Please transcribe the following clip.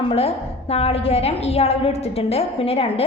നമ്മൾ നാളികേരം ഈ അളവിലെടുത്തിട്ടുണ്ട്. പിന്നെ 2